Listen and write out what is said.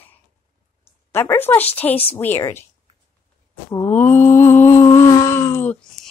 Leopard flesh tastes weird. Ooh.